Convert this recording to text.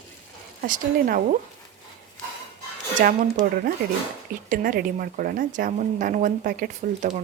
ಅಷ್ಟರಲ್ಲಿ ನಾವು ಜಾಮೂನ್ ಪೌಡ್ರನ್ನ ರೆಡಿ, ಹಿಟ್ಟನ್ನು ರೆಡಿ ಮಾಡ್ಕೊಳ್ಳೋಣ. ಜಾಮೂನ್ ನಾನು ಒಂದು ಪ್ಯಾಕೆಟ್ ಫುಲ್ ತೊಗೊಂಡು.